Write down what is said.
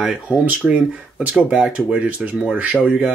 Home screen. Let's go back to widgets. There's more to show you guys.